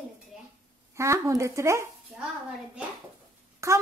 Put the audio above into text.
103. Hæ? 103? Ja, var det det?